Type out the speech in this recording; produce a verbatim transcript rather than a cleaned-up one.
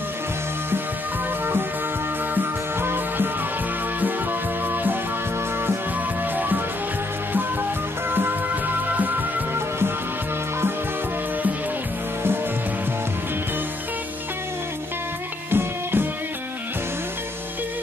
(no speech)